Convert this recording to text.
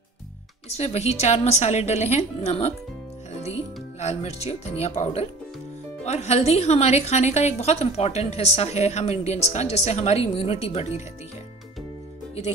इसमें वही चार मसाले डले हैं, नमक, हल्दी, लाल मिर्ची और धनिया पाउडर। और हल्दी हमारे खाने का एक बहुत इंपॉर्टेंट हिस्सा है हम इंडियंस का, जिससे हमारी इम्यूनिटी बढ़ी रहती है। ये।